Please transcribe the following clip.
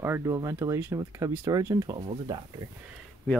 Dual ventilation with cubby storage and 12-volt adapter. We